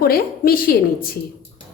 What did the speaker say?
করে মিশিয়ে নিচ্ছি।